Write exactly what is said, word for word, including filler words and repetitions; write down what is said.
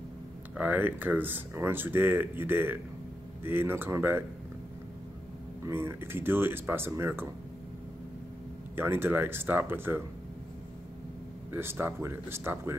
All right? 'Cause once you're dead, you're dead. There ain't no coming back. I mean, if you do it, it's by some miracle. Y'all need to like stop with the, just stop with it. Just stop with it.